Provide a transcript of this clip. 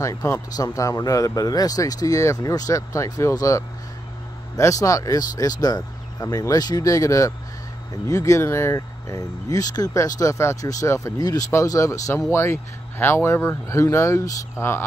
Tank pumped at some time or another, but an SHTF and your septic tank fills up, that's not, it's done. I mean, unless you dig it up and you get in there and you scoop that stuff out yourself and you dispose of it some way, however, who knows?